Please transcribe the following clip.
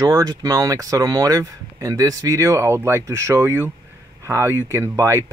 George at Melnick's Automotive. In this video, I would like to show you how you can bypass.